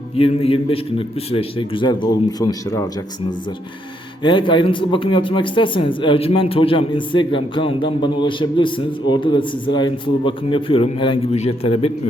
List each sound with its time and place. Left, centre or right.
0.2 s speech: left